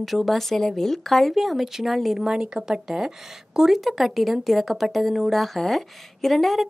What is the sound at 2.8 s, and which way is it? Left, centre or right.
A woman's voice, centre.